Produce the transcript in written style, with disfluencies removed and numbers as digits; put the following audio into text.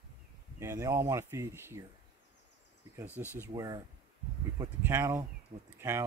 And they all want to feed here because this is where we put the cattle with the cows.